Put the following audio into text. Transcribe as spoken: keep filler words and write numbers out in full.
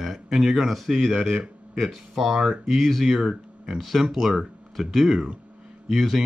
And you're gonna see that it, it's far easier and simpler to do using